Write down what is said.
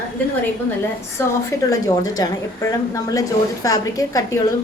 ഇതെന്ന് പറയുമ്പോൾ നല്ല സോഫ്റ്റ് ആയിട്ടുള്ള ജോർജറ്റാണ്. എപ്പോഴും നമ്മളെ ജോർജറ്റ് ഫാബ്രിക് കട്ടിയുള്ളതും.